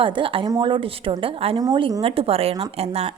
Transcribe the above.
അത് അനുമോളോട് ഇഷ്ടമുണ്ട്, അനുമോൾ ഇങ്ങോട്ട് പറയണം.